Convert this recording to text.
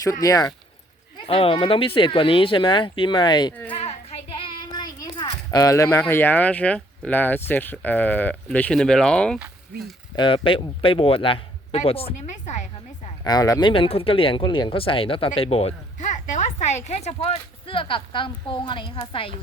ชุดเนี้ย เออมันต้องพิเศษกว่านี้ใช่ไหมปีใหม่ ค่ะไข่แดงอะไรอย่างเงี้ยค่ะ Le mariage là c'est le nouvel an ไปโบสถ์ล่ะไปโบสถ์ โบสถ์นี่ไม่ใส่ค่ะไม่ใส่ เอาละไม่เหมือนคนกะเหรี่ยงคนเหลี่ยงเขาใส่เนาะตอนไปโบสถ์ ถ้าแต่ว่าใส่แค่เฉพาะเสื้อกับกระโปรงอะไรอย่างเงี้ยค่ะใส่อยู่。